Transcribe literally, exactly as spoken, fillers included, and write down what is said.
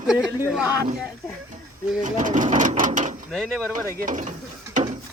नाही नाही, बरोबर आहे, घे.